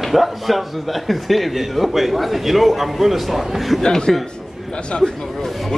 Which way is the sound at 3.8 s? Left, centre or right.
Centre.